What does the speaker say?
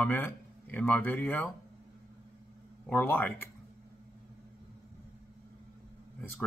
Comment in my video or like. It's